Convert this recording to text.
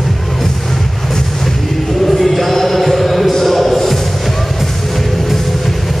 Die Profi-Damen kommen mit raus.